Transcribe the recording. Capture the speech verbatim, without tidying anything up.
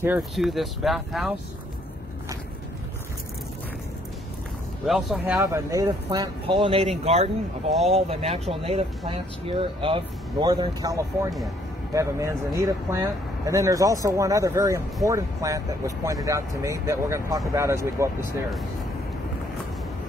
Here to this bathhouse. We also have a native plant pollinating garden of all the natural native plants here of Northern California. We have a manzanita plant, and then there's also one other very important plant that was pointed out to me that we're gonna talk about as we go up the stairs.